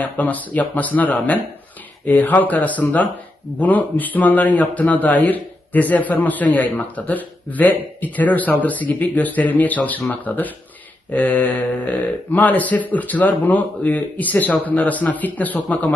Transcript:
Yapmasına rağmen halk arasında bunu Müslümanların yaptığına dair dezenformasyon yayılmaktadır ve bir terör saldırısı gibi gösterilmeye çalışılmaktadır. Maalesef ırkçılar bunu İsveç halkının arasına fitne sokmak amacıyla.